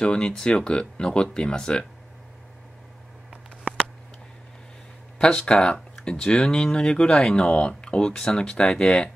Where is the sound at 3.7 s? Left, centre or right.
Right.